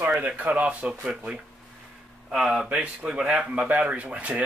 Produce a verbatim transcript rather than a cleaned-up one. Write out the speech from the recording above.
Sorry that cut off so quickly. Uh, basically what happened, my batteries went dead.